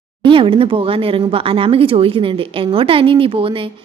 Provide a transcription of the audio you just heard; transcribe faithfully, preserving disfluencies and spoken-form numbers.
നീ അവിടുന്ന് പോകാൻ ഇറങ്ങുമ്പോൾ അനാമിക ചോദിക്കുന്നുണ്ട്, എങ്ങോട്ടാ അനി നീ പോകുന്നേ?